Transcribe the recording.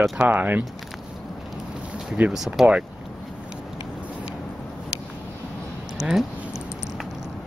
Your time to give support. Okay.